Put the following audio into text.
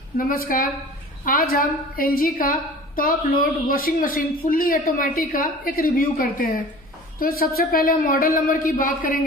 नमस्कार, आज हम LG का top load washing machine fully automatic का एक रिव्यू करते हैं। तो सबसे पहले हम मॉडल नंबर की बात करेंगे।